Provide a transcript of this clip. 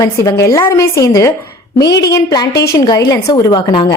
இவங்க எல்லாருமே சேர்ந்து மீடியன் பிளான்டேஷன் கைட்லைன்ஸை உருவாக்குனாங்க.